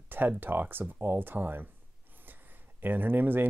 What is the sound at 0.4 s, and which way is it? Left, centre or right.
Speech, right.